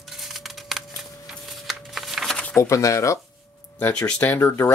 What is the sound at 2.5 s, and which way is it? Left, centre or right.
Speech, left.